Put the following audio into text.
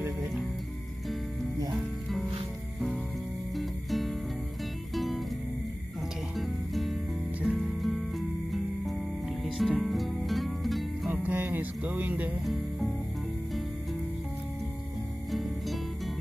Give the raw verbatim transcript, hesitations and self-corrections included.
Wait, wait. Yeah. Okay. Just release them. Okay, it's going there.